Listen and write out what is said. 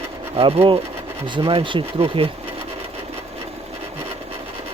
Або зменшить трохи.